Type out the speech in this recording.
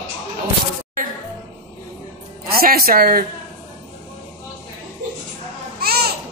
Censor.